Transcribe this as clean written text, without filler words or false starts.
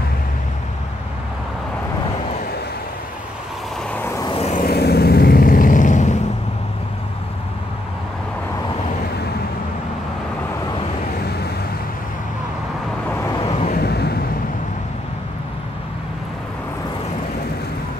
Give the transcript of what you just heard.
(no speech)